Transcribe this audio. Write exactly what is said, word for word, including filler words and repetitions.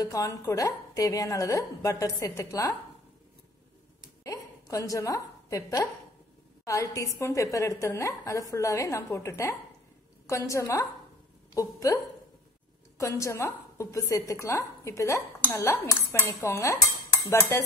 Corn கூட தேவையான அளவு பட்டர் சேர்த்துக்கலாம். கொஞ்சமாக பெப்பர், கால் டீஸ்பூன் பெப்பர் எடுத்திருந்தேன், அதை ஃபுல்லாகவே நான் போட்டுட்டேன். கொஞ்சமாக உப்பு, கொஞ்சமாக உப்பு சேர்த்துக்கலாம். இப்போ இதை நல்லா மிக்ஸ் பண்ணிக்கோங்க. பட்டர்.